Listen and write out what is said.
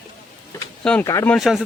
So ಅವ್ನು ಕಾಡು ಮನುಷ್ಯ ಅನ್ಸುತ್ತೆ.